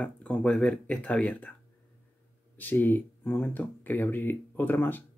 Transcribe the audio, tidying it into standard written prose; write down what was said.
Como puedes ver, está abierta. Si, un momento, que voy a abrir otra más.